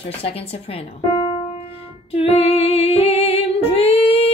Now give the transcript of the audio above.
Her second soprano. Dream, dream.